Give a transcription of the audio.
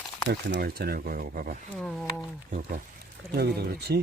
이렇게 나와 있잖아요. 이거 봐봐. 요거. 여기도 그렇지.